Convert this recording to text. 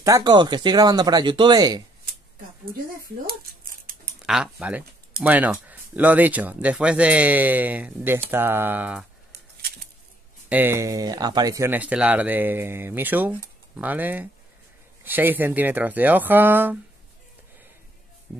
Tacos, que estoy grabando para YouTube. Capullo de flor. Ah, vale. Bueno, lo dicho, después de esta aparición estelar de Misu, ¿vale? 6 centímetros de hoja.